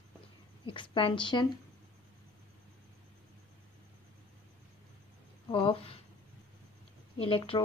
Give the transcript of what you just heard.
Expansion of electro.